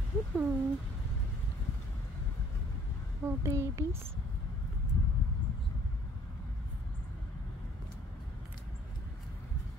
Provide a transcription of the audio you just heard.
Little babies.